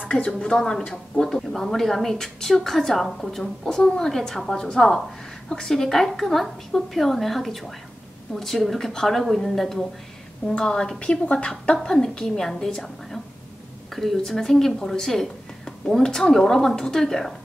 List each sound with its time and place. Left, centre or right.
0.0 s speech: left
0.4 s a woman's voice: centre